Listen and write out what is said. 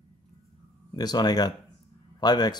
This one I got 5x